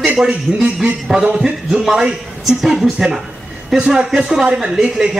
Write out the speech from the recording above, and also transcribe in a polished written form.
बढी हिन्दी गीत बजाउँथ्यो जुन मलाई चित्तै बुझ्थेन। त्यसको बारेमा लेख लेखे।